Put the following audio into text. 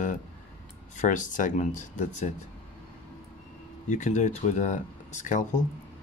First segment, that's it. You can do it with a scalpel.